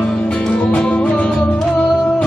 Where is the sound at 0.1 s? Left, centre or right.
Left.